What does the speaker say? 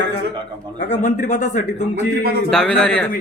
काका, मंत्रिपदासाठी तुमची दावेदारी आहे. तुम्ही.